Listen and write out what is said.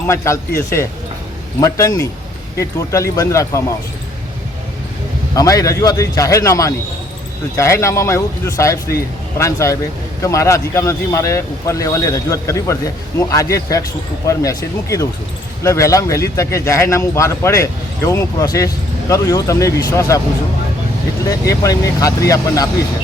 ગામમાં ચાલતી હશે મટનની, એ ટોટલી બંધ રાખવામાં આવશે. અમારી રજૂઆત હતી જાહેરનામાની, તો જાહેરનામામાં એવું કીધું સાહેબ, શ્રી પ્રાંત સાહેબે કે મારા અધિકાર નથી, મારે ઉપર લેવલે રજૂઆત કરવી પડશે. હું આજે જ ફેક્સ ઉપર મેસેજ મૂકી દઉં છું, એટલે વહેલામાં વહેલી તકે જાહેરનામું બહાર પડે એવો હું પ્રોસેસ કરું એવો તમને વિશ્વાસ આપું છું. એટલે એ પણ એમની ખાતરી આપણને આપી છે.